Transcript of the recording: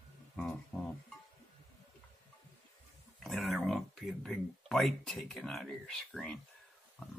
And there won't be a big bite taken out of your screen.